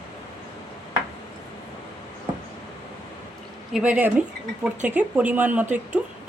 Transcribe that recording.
এবারে আমি উপর থেকে পরিমাণ মতো একটু